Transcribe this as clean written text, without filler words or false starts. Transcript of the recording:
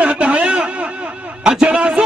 هتا هیا. جنازو.